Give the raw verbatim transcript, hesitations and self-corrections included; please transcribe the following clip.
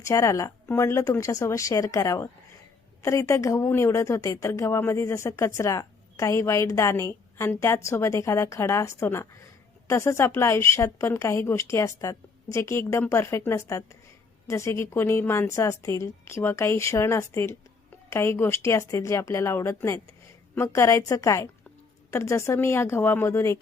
विचार आला, म्हणलं तुमच्यासोबत शेअर करावं. तर इथं गहू निवडत होते, तर गव्हामध्ये जसं कचरा, काही वाईट दाणे आणि त्याचसोबत एखादा खडा असतो ना, तसंच आपल्या आयुष्यात पण काही गोष्टी असतात जे की एकदम परफेक्ट नसतात. जसे की कोणी माणसं असतील किंवा काही क्षण असतील, काही गोष्टी असतील जे आपल्याला आवडत नाहीत. मग करायचं काय? तर जसं मी या गव्हामधून एक.